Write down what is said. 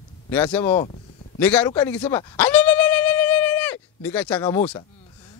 Nikasema oh. Nikaruka nikisema "Alelelelelelele." Nikachangamusa.